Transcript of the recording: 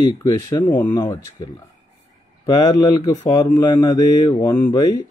Equation ஒன்னாக வச்சுக்கலாம். பேரலலுக்கு formula என்னது? One by